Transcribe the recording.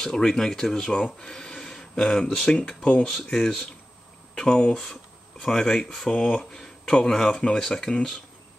It'll read negative as well. The sync pulse is 12,584, 12.5 milliseconds.